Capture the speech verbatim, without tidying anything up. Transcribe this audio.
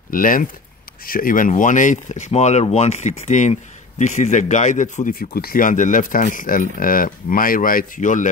length, even one eighth smaller, one sixteen. This is a guided foot. If you could see on the left hand, uh, my right, your left.